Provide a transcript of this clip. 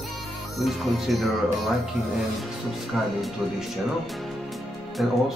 Please consider liking and subscribing to this channel, and also